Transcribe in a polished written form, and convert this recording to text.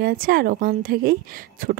আছে, আর ওখান থেকেই ছোট।